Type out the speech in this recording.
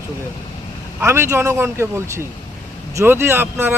চলে যাবে। আমি জনগণকে বলছি, যদি আপনারা